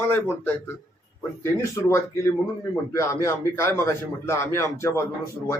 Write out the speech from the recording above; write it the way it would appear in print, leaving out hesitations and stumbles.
मलाही बोलता येतं, पण त्यांनी सुरुवात केली म्हणून मी म्हणतोय. आम्ही काय मगाशी म्हटलं, आम्ही आमच्या बाजूने सुरुवात.